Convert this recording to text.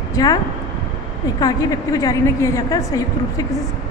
जहाँ एकाकी व्यक्ति को जारी न किया जाकर संयुक्त रूप से किसी।